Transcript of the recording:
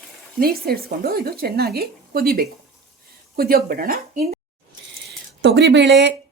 ನೀರು ಸೇರಿಸ್ಕೊಂಡು ಇದು ಚೆನ್ನಾಗಿ ಕುದಿಬೇಕು. ಕುದಿಯೋಕೆ ಬಿಡೋಣ. ಇನ್ನು ತೊಗರಿಬೇಳೆ.